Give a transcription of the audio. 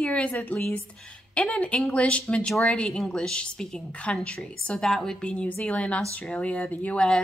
Years at least in an English, majority English speaking country. So that would be New Zealand, Australia, the US.